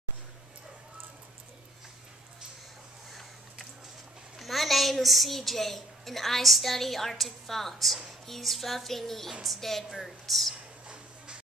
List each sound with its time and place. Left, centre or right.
4.4 s a woman's voice: centre
9.3 s a woman's voice: centre
9.6 s a woman's voice: centre